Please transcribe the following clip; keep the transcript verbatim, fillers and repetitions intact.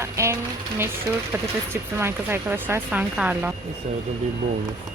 En meşhur patates çipsi markası arkadaşlar San Carlo. Questo è un bonus.